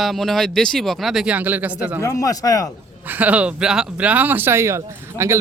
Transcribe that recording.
মনে হয় দেশি বকনা, দেখি আঙ্কেলের কাছ থেকে জানা। ব্রাহ্মা শায়াল। ও, ব্রাহ্মা শাহিওয়াল। আঙ্কেল।